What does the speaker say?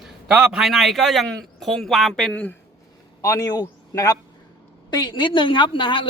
ก็ภายในก็ยังคงความเป็น All New นะครับ ตินิดนึงครับนะฮะ